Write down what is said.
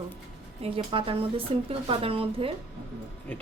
এই যে পাতার মধ্যে, সিম্পল পাতার মধ্যে।